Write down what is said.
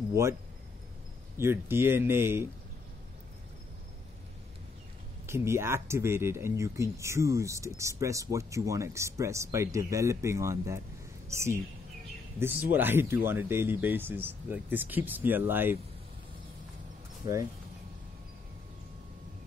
What your DNA can be activated, and you can choose to express what you want to express by developing on that. See, this is what I do on a daily basis. Like, this keeps me alive, right?